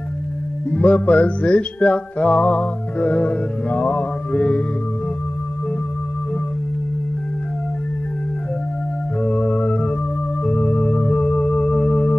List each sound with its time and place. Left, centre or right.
0.7 s music: left
9.2 s organ: left